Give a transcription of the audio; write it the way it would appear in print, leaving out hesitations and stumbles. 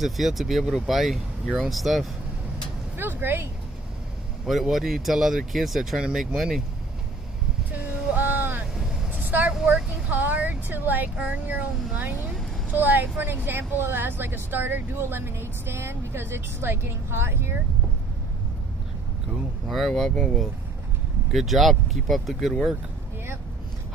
Does it feel to be able to buy your own stuff? Feels great. What do you tell other kids that are trying to make money? To start working hard to like earn your own money. So like for an example, as like a starter, do a lemonade stand because it's like getting hot here. Cool. All right, Wabo. Well, good job. Keep up the good work. Yep.